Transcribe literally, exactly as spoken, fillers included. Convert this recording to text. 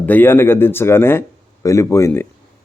దయ్యాన్ని గద్దించగానే వెళ్ళిపోయింది.